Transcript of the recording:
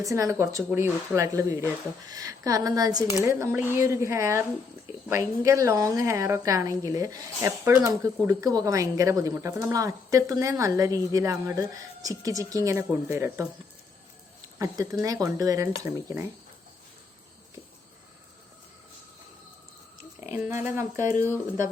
ഗേൾസിനാണ് കുറച്ചും കൂടി യൂസ്ഫുൾ ആയിട്ടുള്ള വീഡിയോ കേട്ടോ. കാരണം എന്താണെന്ന് വെച്ച് കഴിഞ്ഞാൽ നമ്മൾ ഈ ഒരു ഹെയർ ഭയങ്കര ലോങ് ഹെയറൊക്കെ ആണെങ്കിൽ എപ്പോഴും നമുക്ക് കുടുക്ക് പോകാൻ ഭയങ്കര ബുദ്ധിമുട്ടാണ്. അപ്പോൾ നമ്മൾ അറ്റത്തുനിന്നേ നല്ല രീതിയിൽ അങ്ങോട്ട് ചിക്കി ചിക്കി ഇങ്ങനെ കൊണ്ടുവരാം കേട്ടോ. അറ്റത്തുനിന്നേ കൊണ്ടുവരാൻ ശ്രമിക്കണേ. എന്നാലേ നമുക്കൊരു എന്താ.